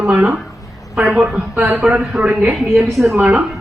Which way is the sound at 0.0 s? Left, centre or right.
Centre.